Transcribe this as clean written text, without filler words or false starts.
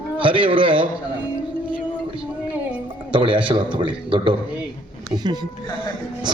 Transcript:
ಹರಿಯವರು ತಗೊಳ್ಳಿ, ಆಶೀರ್ವಾದ ತಗೊಳ್ಳಿ, ದೊಡ್ಡವರು.